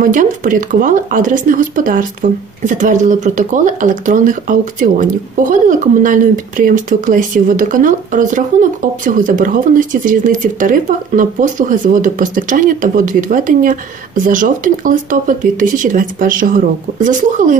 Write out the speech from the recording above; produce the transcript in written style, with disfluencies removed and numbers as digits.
Громадян впорядкували адресне господарство, затвердили протоколи електронних аукціонів, погодили комунальному підприємству «Клесівводоканал» розрахунок обсягу заборгованості з різниці в тарифах на послуги з водопостачання та водовідведення за жовтень-листопад 2021 року. Заслухали.